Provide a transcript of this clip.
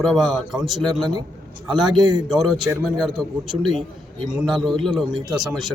గౌరవ కౌన్సిలర్లని అలాగే గౌరవ చైర్మన్ గారితో కూర్చుండి ఈ 3-4 రోజులలో మిగతా సమస్యలు.